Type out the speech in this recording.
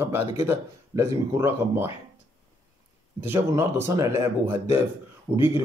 بعد كده لازم يكون رقم واحد. انت شايفه النهارده صانع لعب وهداف وبيجري.